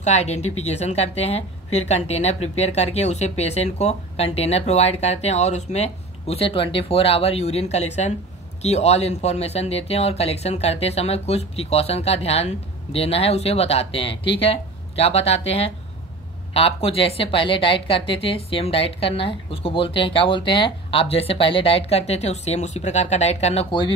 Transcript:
का आइडेंटिफिकेशन करते हैं, फिर कंटेनर प्रिपेयर करके उसे पेशेंट को कंटेनर प्रोवाइड करते हैं और उसमें उसे 24 hour urine collection की ऑल इन्फॉर्मेशन देते हैं और कलेक्शन करते समय कुछ प्रिकॉशन का ध्यान देना है उसे बताते हैं। ठीक है, क्या बताते हैं आपको? जैसे पहले डाइट करते थे सेम डाइट करना है, उसको बोलते हैं, क्या बोलते हैं, आप जैसे पहले डाइट करते थे उस सेम उसी प्रकार का डाइट करना, कोई भी।